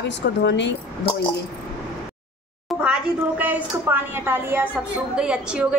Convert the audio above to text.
अब इसको धोएंगे। भाजी धो के इसको पानी हटा लिया, सब सूख गई, अच्छी हो गई।